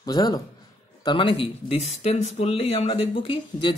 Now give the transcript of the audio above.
বোঝা গেল? তার মানে কি, ডিস্টেন্স বললেই আমরা দেখব কি যে